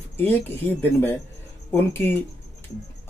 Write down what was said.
एक ही दिन में उनकी।